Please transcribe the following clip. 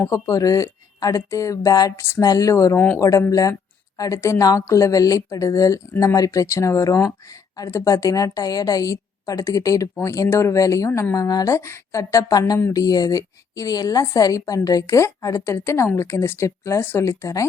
முகப்பரு, அடுத்து bad smell வரும் உடம்புல, அடுத்து நாக்கில் வெள்ளைப்படுதல், இந்த மாதிரி பிரச்சனை வரும். அடுத்து பார்த்திங்கன்னா டயர்டாகி படுத்துக்கிட்டே இருப்போம். எந்த ஒரு வேலையும் நம்மளால் கரெக்டாக பண்ண முடியாது. இது எல்லாம் சரி பண்ணுறதுக்கு அடுத்தடுத்து நான் உங்களுக்கு இந்த ஸ்டெப்பில் சொல்லித்தரேன்.